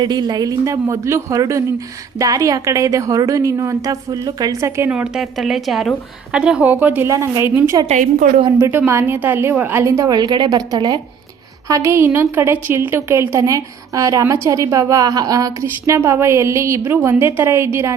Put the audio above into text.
ಇಲ್ಲ, ಇಲ್ಲಿಂದ ಮೊದಲು ಹೊರಡು, ನಿನ್ನ ದಾರಿ ಆ ಕಡೆ ಇದೆ, ಹೊರಡು ನೀನು ಅಂತ ಫುಲ್ಲು ಕಳ್ಸೋಕ್ಕೆ ನೋಡ್ತಾ ಇರ್ತಾಳೆ ಚಾರು. ಆದರೆ ಹೋಗೋದಿಲ್ಲ, ನಂಗೆ 5 ನಿಮಿಷ ಟೈಮ್ ಕೊಡು ಅಂದ್ಬಿಟ್ಟು ಮಾನ್ಯತಾ ಅಲ್ಲಿಂದ ಒಳಗಡೆ ಬರ್ತಾಳೆ. ಹಾಗೆ ಇನ್ನೊಂದು ಕಡೆ ಚಿಲ್ಟು ಕೇಳ್ತಾನೆ, ರಾಮಾಚಾರಿ ಬಾವ, ಕೃಷ್ಣ ಬಾವ ಎಲ್ಲಿ, ಇಬ್ಬರು ಒಂದೇ ಥರ ಇದ್ದೀರಾ?